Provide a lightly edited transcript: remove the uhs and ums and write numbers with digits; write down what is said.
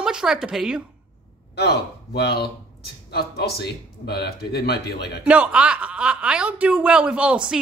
Much do I have to pay you? Oh, well, I'll see about after. It might be like a... No, I'll do well with all C.